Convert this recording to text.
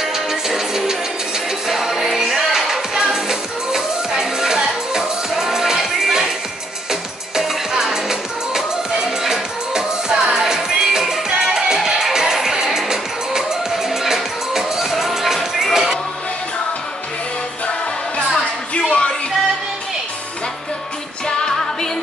Is it too late to say sorry now? Stop. Right to left. Right to left. 5, 6, 5, 6, 7, 8. Left square. This one's for you, Artie. 7, 8. Left a good job in.